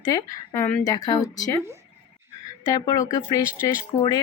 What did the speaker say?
দেখা হচ্ছে। তারপর ওকে ফ্রেশ ট্রেশ করে।